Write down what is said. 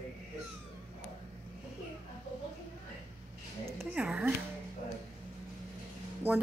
They are.